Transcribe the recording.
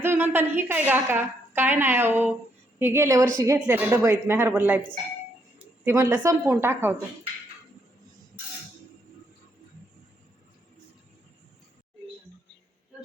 तुम्ही म्हणता ना, ही काय काका काय नाही अहो, हे गेल्या वर्षी घेतलेलं डबं आहेत मी हर्बल लाईफचं, ते म्हणलं संपवून टाकावतं.